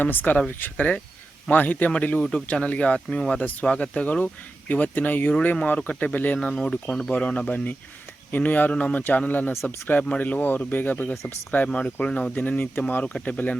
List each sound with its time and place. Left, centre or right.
0.0 s a man's voice: left
3.4 s a man's voice: left
6.4 s speech: centre
7.1 s a man's voice: centre
11.1 s speech: left
11.5 s a man's voice: centre